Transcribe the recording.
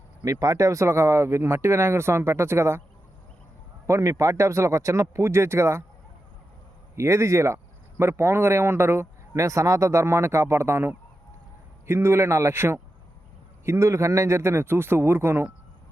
మీ party ఆఫీసులో ఒక మట్టి వినాయకుడి స్వామి పెట్టొచ్చు కదా. పోనీ మీ పార్టీ ఆఫీసులో ఒక చిన్న పూజ చేయొచ్చు కదా. ఏది చేయాల? మరి పవన్ గారు ఏమంటారు? నేను సనాతన ధర్మాన్ని కాపాడుతాను, హిందువులే నా లక్ష్యం, హిందువులకు అన్యాయం జరిగితే నేను చూస్తూ ఊరుకోను.